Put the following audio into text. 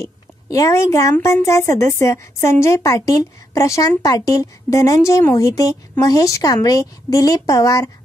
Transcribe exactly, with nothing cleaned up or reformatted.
यावेळी ग्रामपंचायत सदस्य संजय पाटील, प्रशांत पाटील, धनंजय मोहिते, महेश कांबळे, दिलीप पवार.